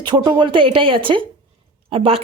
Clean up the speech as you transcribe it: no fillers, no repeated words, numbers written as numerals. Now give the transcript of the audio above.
ছোট বলতে এটাই আছে, আর বাকি।